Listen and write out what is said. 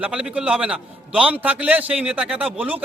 লাফালাফি করলে হবে না। দম থাকলে সেই নেতাকে বলুক।